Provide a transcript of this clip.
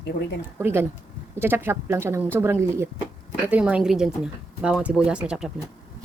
Oregano. Oregano. I-chop-chop lang siya ng sobrang liliit. Ito yung mga ingredients niya. Bawang at sibuyas na chop-chop na.